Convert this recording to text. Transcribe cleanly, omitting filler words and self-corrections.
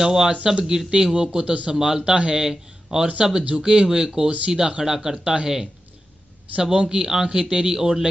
यहोवा सब गिरते हुए को तो संभालता है और सब झुके हुए को सीधा खड़ा करता है। सबों की आंखें तेरी ओर।